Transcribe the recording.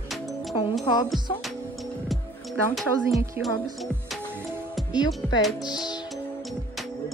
Com o Robson. Dá um tchauzinho aqui, Robson. E o Pet.